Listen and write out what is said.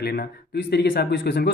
लेना। तो इस तरीके से आपको इस क्वेश्चन को।